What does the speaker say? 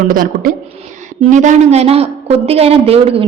ఉండదు అనుకుంటే నిదానంగా అయినా కొద్దిగా అయినా దేవుడికి.